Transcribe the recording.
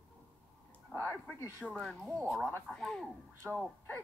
I figure she'll learn more on a crew, so take